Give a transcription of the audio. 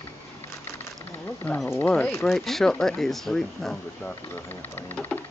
Oh, what a great shot that is, Luke.